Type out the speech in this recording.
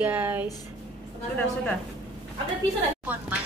Guys. Sudah, sudah. Ada pisau.